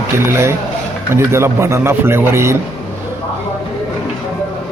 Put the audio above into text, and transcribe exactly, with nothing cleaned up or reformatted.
केलेलं आहे, म्हणजे त्याला बनाना फ्लेवर येईल.